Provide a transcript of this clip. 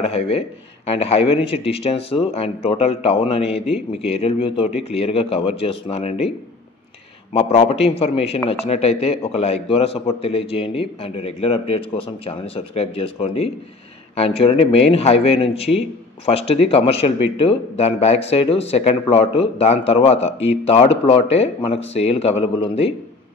Highway and highway నుంచి distance and total town అనేది మీకు ఏరియల్ వ్యూ తోటి క్లియర్గా కవర్ చేస్తున్నానండి. మా ప్రాపర్టీ ఇన్ఫర్మేషన్ నచ్చినట్టయితే ఒక లైక్ ద్వారా సపోర్ట్ తెలియజేయండి. And regular updates కోసం ఛానల్ని సబ్స్క్రైబ్ చేసుకోండి. అండ్ చూడండి, మెయిన్ హైవే నుంచి ఫస్ట్ది కమర్షియల్ బిట్, దాని back side second plot, దాని తర్వాత ఈ థర్డ్ ప్లాటే మనకు సేల్కి అవైలబుల్ ఉంది.